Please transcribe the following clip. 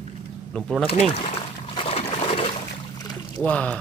Lumpur warna kuning. Wah.